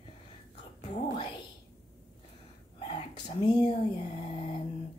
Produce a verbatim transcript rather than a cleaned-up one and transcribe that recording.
Good boy. Maximilian.